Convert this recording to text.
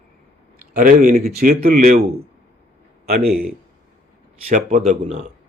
అరే వీనికి చేతులు లేవు అని చెప్పదగునా?